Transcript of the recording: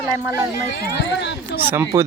मला माहित नाही. संपू.